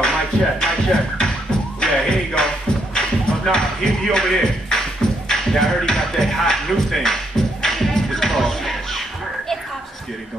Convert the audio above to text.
Mic check, mic check. Yeah, here you go. Oh, nah, he over here. Yeah, I heard he got that hot new thing. It's called. Let's get it going.